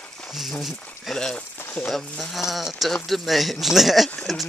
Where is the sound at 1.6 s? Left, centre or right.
Left.